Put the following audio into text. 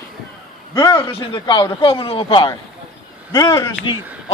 Burgers in de kou, er komen nog een paar. Burgers die